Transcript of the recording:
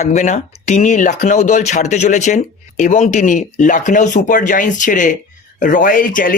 থাকবে না। তিনি লখনৌ দল ছাড়তে চলেছেন এবং তিনি লখনৌ সুপার জায়ান্টস ছেড়ে রয়্যাল।